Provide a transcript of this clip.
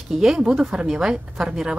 Я их буду формировать.